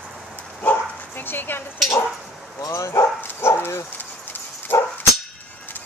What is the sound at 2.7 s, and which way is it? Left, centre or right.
Speech, left.